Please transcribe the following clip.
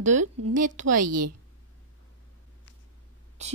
De nettoyer.